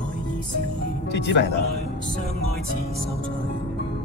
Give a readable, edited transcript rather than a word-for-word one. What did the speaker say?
最基本的。